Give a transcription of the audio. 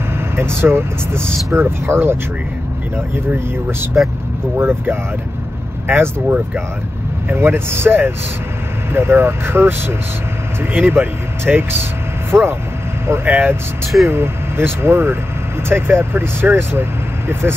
And so it's this spirit of harlotry. You know, either you respect the Word of God as the Word of God, and when it says, you know, there are curses to anybody who takes from or adds to this word, you take that pretty seriously. If this